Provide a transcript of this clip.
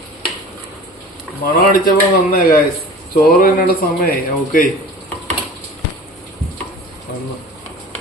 മണം അടിച്ചപ്പോ വന്നേ ഗായ്സ്. ചോറ് തിന്നേണ്ട സമയമായി. ഓക്കെ, വന്നു.